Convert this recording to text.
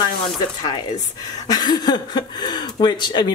Nylon zip ties, which, I mean,